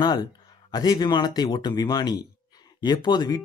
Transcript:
ஆனால் அதே விமானத்தை ஓட்டும் விமானி எப்போது.